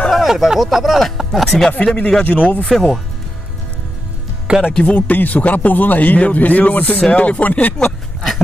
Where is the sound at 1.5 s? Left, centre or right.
Centre.